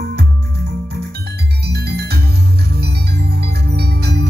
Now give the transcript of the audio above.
(no speech)